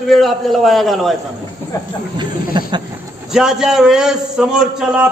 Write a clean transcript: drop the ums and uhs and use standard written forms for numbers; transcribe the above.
वेळ आपल्याला वाया घालवायचा नाही. ज्या ज्या वेळेस समोरच्याला.